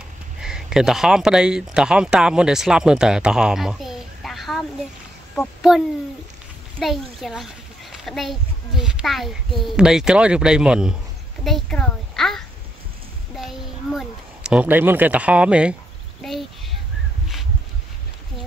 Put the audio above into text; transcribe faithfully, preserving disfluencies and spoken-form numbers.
គេតហមប្តីតហមតាមមុនដែលស្លាប់នោះតើតហម ទេតាហមប្រពន្ធប្តីច្រឡំប្តីយីតៃទេ ប្តីក្រោយឬប្តីមុន? ប្តីក្រោយអះប្តីមុន។ អូប្តីមុនគេតហមទេ? ប្តី។